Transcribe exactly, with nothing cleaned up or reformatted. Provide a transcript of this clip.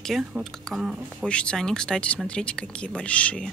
Вот как кому хочется. Они, кстати, смотрите, какие большие.